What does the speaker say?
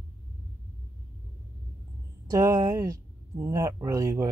It's not really what